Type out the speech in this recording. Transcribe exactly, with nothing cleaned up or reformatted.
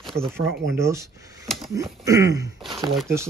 for the front windows. So like this.